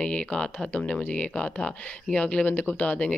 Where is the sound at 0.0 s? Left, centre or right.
Centre.